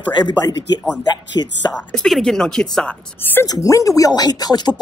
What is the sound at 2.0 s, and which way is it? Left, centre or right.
Speech, centre.